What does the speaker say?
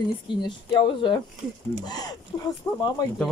Не скинешь. Я уже. Просто мама.